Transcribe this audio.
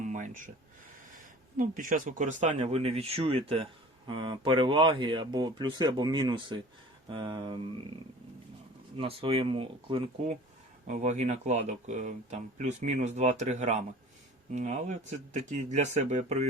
Менше. Ну, під час використання ви не відчуєте переваги або плюси, або мінуси на своєму клинку ваги накладок, там плюс-мінус 2-3 грами. Але це такі для себе я провів.